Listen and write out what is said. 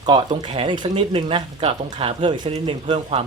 เกาะตรงแขนอีกสักนิดนึงนะเกาะตรงขาเพิ่มอีกสักนิดนึงเพิ่มความ